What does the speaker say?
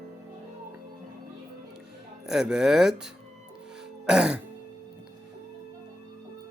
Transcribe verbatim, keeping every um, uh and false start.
Evet.